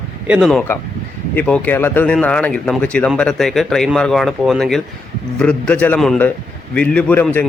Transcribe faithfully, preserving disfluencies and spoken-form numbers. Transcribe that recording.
എന്ന് നോക്കാം. ഇപ്പോൾ കേരളത്തിൽ നിന്നാണെങ്കിൽ നമുക്ക് ചിദംബരത്തേക്ക് ട്രെയിൻ മാർഗമാണ് പോകുന്നതെങ്കിൽ വൃദ്ധചലമുണ്ട്, വില്ലുപുരം.